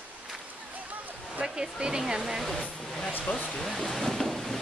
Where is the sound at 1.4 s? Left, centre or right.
Centre.